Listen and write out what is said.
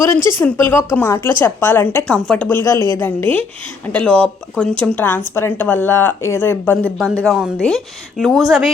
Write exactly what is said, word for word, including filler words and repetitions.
గురించి సింపుల్గా ఒక మాటలో చెప్పాలంటే కంఫర్టబుల్గా లేదండి. అంటే లో కొంచెం ట్రాన్స్పరెంట్ వల్ల ఏదో ఇబ్బంది ఇబ్బందిగా ఉంది. లూజ్ అవి.